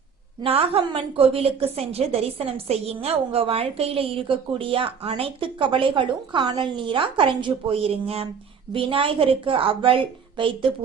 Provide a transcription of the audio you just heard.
நாகம்மன் கோவிலுக்கு சென்று தரிசனம் செய்யுங்க. உங்க வாழ்க்கையில இருக்கக்கூடிய அனைத்து கவலைகளும் காணல் நீரா கரைஞ்சு போயிருங்க. விநாயகருக்கு அவல் வைத்து